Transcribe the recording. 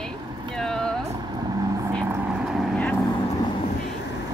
No. Sit. Yes. Okay.